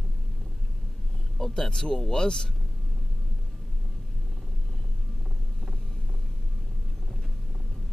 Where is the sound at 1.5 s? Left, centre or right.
Left.